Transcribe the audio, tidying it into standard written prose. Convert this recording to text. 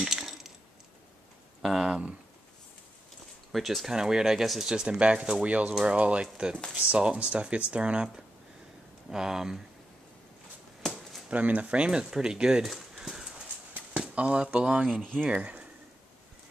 Which is kind of weird. I guess it's just in back of the wheels where all like the salt and stuff gets thrown up. But I mean, the frame is pretty good all up along in here.